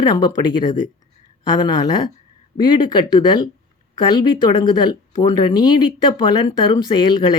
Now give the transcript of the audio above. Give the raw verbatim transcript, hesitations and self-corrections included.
நம்பப்படுகிறது. அதனால் வீடு கட்டுதல், கல்வி தொடங்குதல் போன்ற நீடித்த பலன் தரும் செயல்களை.